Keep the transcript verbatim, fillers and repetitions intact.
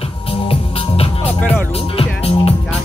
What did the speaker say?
Oh, però lunghi, eh.